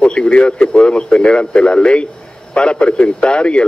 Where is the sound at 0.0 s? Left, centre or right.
Left.